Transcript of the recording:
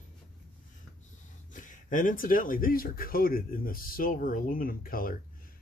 And incidentally, these are coated in the silver aluminum color.